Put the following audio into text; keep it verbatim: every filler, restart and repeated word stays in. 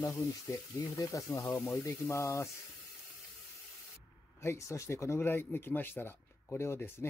んな風にしてリーフレタスの葉をもいでいきます。はい、そしてこのぐらい剥きましたら、これをですね、